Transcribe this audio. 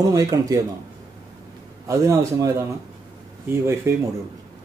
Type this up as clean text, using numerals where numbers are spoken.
ഫോണുമായി connect ചെയ്യാവുന്നതാണ്. അതിനാവശ്യമായതാണ് ഈ wifi module.